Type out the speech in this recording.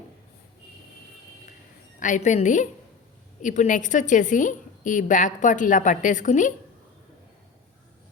అయిపోయింది. ఇప్పుడు నెక్స్ట్ వచ్చేసి ఈ బ్యాక్ పార్ట్ ఇలా పట్టేసుకుని.